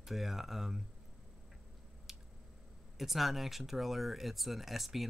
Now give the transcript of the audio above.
But yeah, it's not an action thriller. It's an espionage.